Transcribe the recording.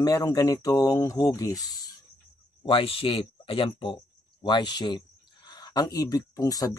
Merong ganitong hugis, Y-shape. Ayan po, Y-shape. Ang ibig pong sabihin,